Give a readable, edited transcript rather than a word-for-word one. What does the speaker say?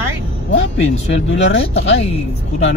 Wa pin, sweldo la reta kay, kuna.